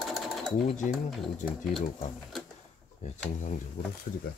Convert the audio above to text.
후진, 후진, 뒤로 가고, 예, 정상적으로 수리가.